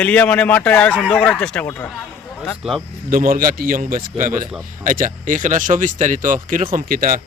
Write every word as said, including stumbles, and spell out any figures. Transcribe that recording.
খেলিয়া মানে মাঠটা আরো সুন্দর করার চেষ্টা করতা। Club. Dumarghat young boys ক্লাবের। Club. আচ্ছা, এই খেলার সব বিস্তারিত কিরকম কিতা?